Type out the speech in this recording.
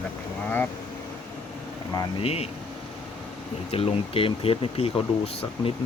นะครับ ประมาณนี้ เดี๋ยวจะลงเกม test ให้พี่เขาดูสักนิด